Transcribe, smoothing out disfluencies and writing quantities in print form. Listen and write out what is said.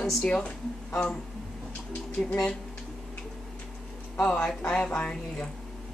And steel. Creeper Man. Oh, I have iron. Here you go.